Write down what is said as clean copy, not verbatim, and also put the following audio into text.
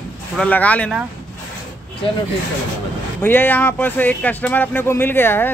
थोड़ा लगा लेना। चलो ठीक है। भैया यहाँ पर से एक कस्टमर अपने को मिल गया है।